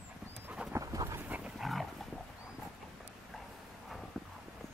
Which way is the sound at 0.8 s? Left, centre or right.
Right.